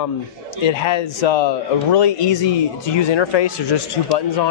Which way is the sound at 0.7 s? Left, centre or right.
Left.